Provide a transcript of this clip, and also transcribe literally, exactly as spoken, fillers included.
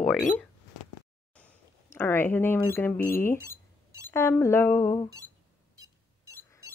Boy. All right, his name is gonna be Emlo.